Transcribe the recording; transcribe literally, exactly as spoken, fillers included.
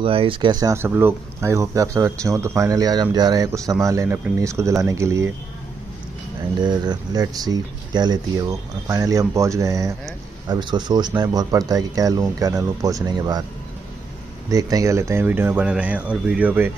Guys, कैसे हैं आप सब लोग? I hope आप सब अच्छे हों। तो फाइनली आज हम जा रहे हैं कुछ सामान लेने अपनी नीस को दिलाने के लिए। And let's see क्या लेती है वो। और फाइनली हम पहुंच गए हैं। अब इसको सोचना है बहुत पड़ता है कि क्या लूँ क्या ना लूँ। पहुंचने के बाद देखते हैं क्या लेते हैं। वीडियो में बने रहें और वीडियो पे।